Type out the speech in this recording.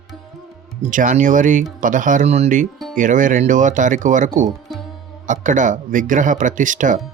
జనవరి 16 నుండి 22వ తారీఖు వరకు అక్కడ విగ్రహ ప్రతిష్ఠ.